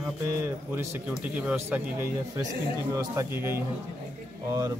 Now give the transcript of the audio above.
यहाँ पे पूरी सिक्योरिटी की व्यवस्था की गई है, फ्रिस्किंग की व्यवस्था की गई है और